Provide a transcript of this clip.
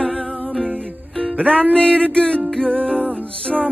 But I need a good girl.